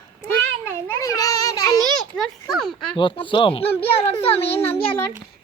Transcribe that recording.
แม่ไหนแม่ อันนี้รสส้มอ่ะ รสส้ม นมเปรี้ยวรสส้มอันนี้นมเปรี้ยวรส